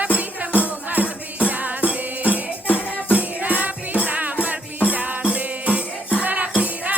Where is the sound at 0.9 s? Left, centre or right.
Right.